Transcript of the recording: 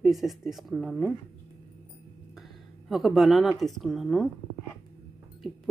Pieces తీసుకున్నాను. ఒక banana తీసుకున్నాను. ఇప్పుడు.